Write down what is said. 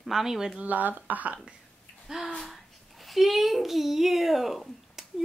Mommy would love a hug. Thank you.